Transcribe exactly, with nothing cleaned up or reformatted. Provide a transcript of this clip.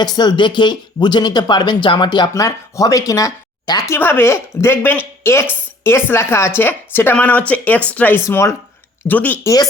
Excel দেখেই বুঝে নিতে পারবেন জামাটি আপনার হবে কিনা। একইভাবে দেখবেন এক্স এস লেখা আছে, সেটা মানে হচ্ছে এক্সট্রা স্মল। যদি এস।